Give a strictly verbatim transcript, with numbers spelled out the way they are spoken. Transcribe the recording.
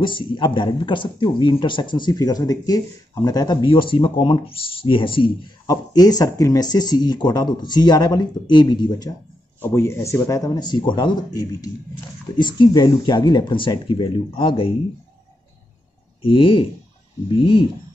सी। आप डायरेक्ट भी कर सकते हो, B intersection C figure में देख के हमने बताया था बी और सी में कॉमन ये है सी। अब ए सर्किल में से सी ई को हटा दो तो सी आ रहा है वाली, तो A B D बचा। अब वो ये ऐसे बताया था मैंने, सी को हटा दो तो A B D. तो इसकी वैल्यू क्या आ गई, left hand side की वैल्यू आ गई ए बी।